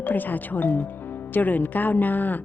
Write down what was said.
ประชาชน เจริญก้าวหน้า